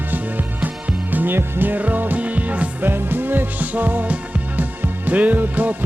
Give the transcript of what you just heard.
Niech nie robi zbędnych szop, tylko.